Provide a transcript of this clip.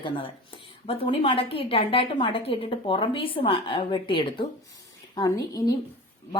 അപ്പോൾ തുണി മടക്കി രണ്ടായിട്ട് മടക്കി ഇട്ടിട്ട് പുറം പീസ് വെട്ടിയെടുത്തു. ഇനി.